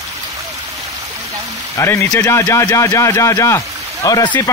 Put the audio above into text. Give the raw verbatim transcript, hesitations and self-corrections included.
अरे नीचे जा जा जा जा जा जा और रस्सी।